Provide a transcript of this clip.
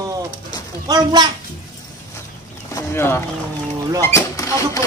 Kalau mulai. Iya. Oh, lah. Aku.